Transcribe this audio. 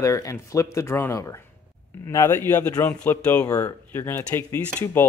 And flip the drone over. Now that you have the drone flipped over, you're going to take these two bolts.